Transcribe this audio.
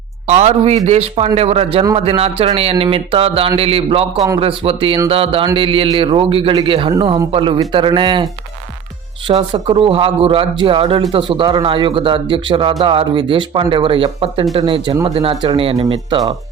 ಆರ್.ವಿ. ದೇಶಪಾಂಡೆ ಅವರ ಜನ್ಮ ದಿನಾಚರಣೆಯ ನಿಮಿತ್ತ ದಾಂಡೇಲಿ ಬ್ಲಾಕ್ ಕಾಂಗ್ರೆಸ್ ವತಿಯಿಂದ ದಾಂಡೇಲಿಯಲ್ಲಿ ರೋಗಿಗಳಿಗೆ ಹಣ್ಣು ಹಂಪಲು ವಿತರಣೆ. ಶಾಸಕರು ಹಾಗೂ ರಾಜ್ಯ ಆಡಳಿತ ಸುಧಾರಣಾ ಆಯೋಗದ ಅಧ್ಯಕ್ಷರಾದ ಆರ್.ವಿ. ದೇಶಪಾಂಡೆ ಅವರ 78ನೇ ಜನ್ಮ ದಿನಾಚರಣೆಯ ನಿಮಿತ್ತ.